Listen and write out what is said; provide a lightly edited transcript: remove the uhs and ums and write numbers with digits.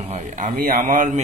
হয়। আমি আমার।